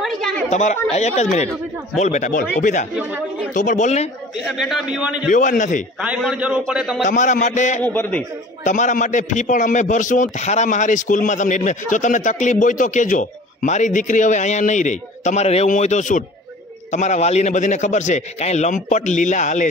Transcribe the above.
તમારા એક જ મિનિટ, બોલ બેટા, બોલ, ઊભી થા, તું પણ બોલ ને. બેટા, બીવાની બીવાનું નથી. કાંઈ પણ જરૂર પડે તમારા માટે હું ભરી દઈશ. તમારા માટે ફી પણ અમે ભરશું. હારામાં હારી સ્કૂલમાં તમને એડમિટ. જો તમને તકલીફ હોય તો કહેજો. મારી દીકરી હવે અહીંયા નહીં રહી, તમારે રહેવું હોય તો છૂટ. તમારા વાલીને બધીને ખબર છે કે અહીં લંપટ લીલા હાલે.